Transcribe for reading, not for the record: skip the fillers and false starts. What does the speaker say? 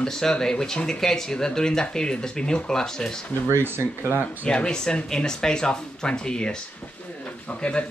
The survey, which indicates you that during that period there's been new collapses. The recent collapses. Yeah, recent in a space of 20 years. Okay, but